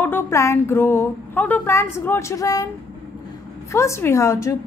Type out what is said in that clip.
How do plants grow? How do plants grow, children? First we have to